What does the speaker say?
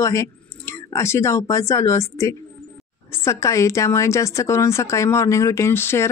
आहे. अशी धावपळ चालू असते सकाळी, त्यामुळे जास्त करून सकाळी morning routine share.